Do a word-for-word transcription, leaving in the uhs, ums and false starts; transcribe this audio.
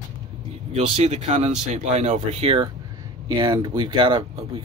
You'll see the condensate line over here, and we've got a we